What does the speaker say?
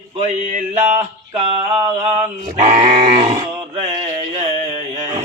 বইলা কান্দে রে।